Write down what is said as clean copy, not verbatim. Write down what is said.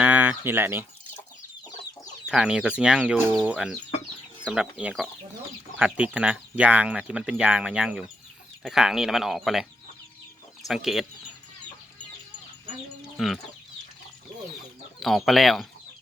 นี่แหละนี่ ข้างนี้ก็สิยังอยู่ อันสำหรับอิหยังเกาะ พลาสติกหั้นนะ ยางนะ ที่มันเป็นยางนะยังอยู่ แต่ข้างนี้นะมันออกไปเลย สังเกต ออกไปแล้ว